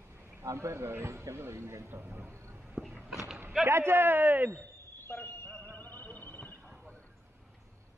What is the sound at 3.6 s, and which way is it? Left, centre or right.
Speech, right.